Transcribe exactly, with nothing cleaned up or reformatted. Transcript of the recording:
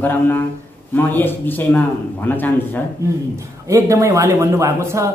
गराउन म यस विषयमा भन्न चाहन्छु सर। एकदमै उहाँले भन्नुभएको छ।